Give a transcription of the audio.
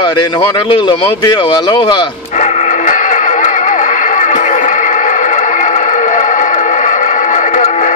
In Honolulu, Mobile, aloha.